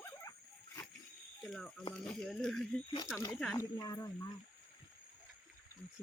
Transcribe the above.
แต่เราเอามาไม่เยอะเลย ทำไม่ทัน พริกงาอร่อยมาก ลองชิม